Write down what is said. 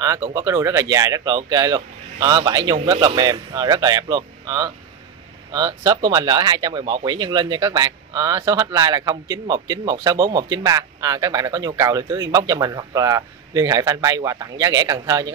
Cũng có cái đuôi rất là dài, rất là ok luôn. Vải nhung rất là mềm, rất là đẹp luôn. Shop của mình là ở 211 Nguyễn Văn Linh nha các bạn. Số hotline là 0919164193. Các bạn nào có nhu cầu thì cứ inbox cho mình hoặc là liên hệ fanpage quà tặng giá rẻ Cần Thơ nha.